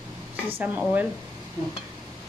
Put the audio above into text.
Sesame oil.